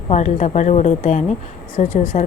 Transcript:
వాటితో పాటు ఉడుకుతాయని. సో చూసారు.